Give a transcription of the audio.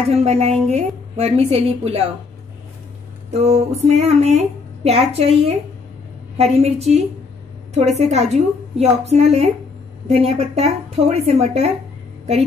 आज हम बनाएंगे वर्मीसेली पुलाव। तो उसमें हमें प्याज चाहिए, हरी मिर्ची, थोड़े से काजू, ये ऑप्शनल है, धनिया पत्ता, थोड़े से मटर, करी।